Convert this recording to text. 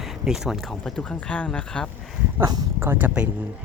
ในส่วนของประตูข้างๆนะครับ ก็จะเป็น